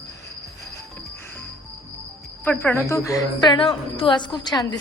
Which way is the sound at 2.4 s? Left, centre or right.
Centre.